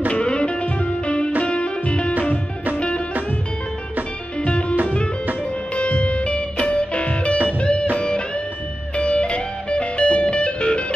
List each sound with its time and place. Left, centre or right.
0.1 s music: left
4.5 s music: left
5.8 s music: left
8.9 s music: left